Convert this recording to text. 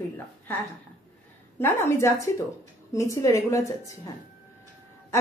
ফিরলাম। হ্যাঁ হ্যাঁ হ্যাঁ, না না, আমি যাচ্ছি তো মিছিলে, রেগুলার যাচ্ছি। হ্যাঁ।